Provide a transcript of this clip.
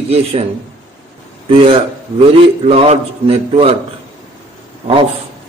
To a very large network of